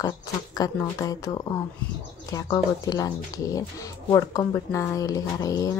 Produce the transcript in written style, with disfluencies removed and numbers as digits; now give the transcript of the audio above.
ಸಖತ್ ಸಖತ್ ನೋವ್ತಾಯಿತ್ತು. ಯಾಕೋ ಗೊತ್ತಿಲ್ಲ, ಹಂಗೆ ಹೊಡ್ಕೊಂಬಿಟ್ನಾ ಎಲ್ಲಿಗಾರ ಏನು.